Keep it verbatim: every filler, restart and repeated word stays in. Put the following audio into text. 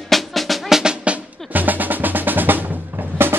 So strange.